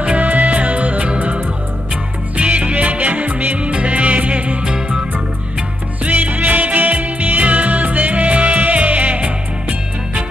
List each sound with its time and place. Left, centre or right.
0.2 s music: right
3.5 s music: right
6.0 s music: right